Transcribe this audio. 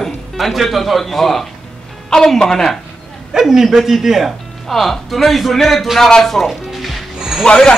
An cɛ tonton Izo. Aw bɛ mun mankan na yan? E nin bɛɛ t'i den yan? Tonton Izo, ne de donna k'a sɔrɔ. Buwa bɛ ka.